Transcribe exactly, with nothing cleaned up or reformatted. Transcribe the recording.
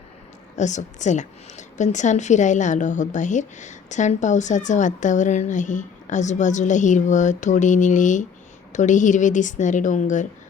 असो, चला, पण छान फिरायला आलो आहोत बाहेर. छान पावसाचं वातावरण आहे, आजूबाजूला हिरवं, थोडी निळे, थोडे हिरवे दिसणारे डोंगर.